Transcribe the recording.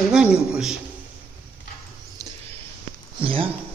El baño, pues. Ya.